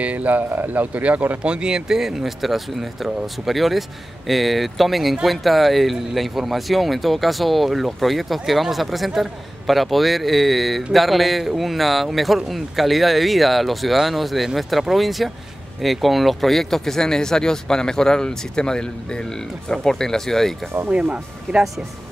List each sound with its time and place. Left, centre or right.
0.0 s speech: right
1.4 s speech: centre
20.9 s speech: right